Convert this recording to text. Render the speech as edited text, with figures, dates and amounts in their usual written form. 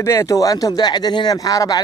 بيته وأنتم قاعدين هنا محاربة.